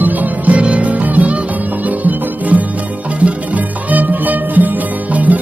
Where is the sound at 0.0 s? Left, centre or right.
Right.